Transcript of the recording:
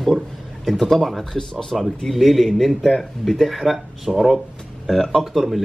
انت طبعا هتخس أسرع بكتير. ليه؟ لأن انت بتحرق سعرات أكتر من اللي.